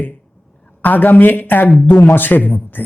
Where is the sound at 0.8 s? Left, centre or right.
Left.